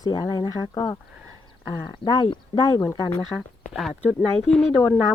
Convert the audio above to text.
สียอะไรนะคะ ก็ได้เหมือนกันนะคะ จุดไหนที่ไม่โดนน้ำ